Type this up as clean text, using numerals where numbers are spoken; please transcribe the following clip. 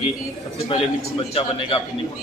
सबसे पहले निपुण बच्चा बनेगा, फिर निपुण।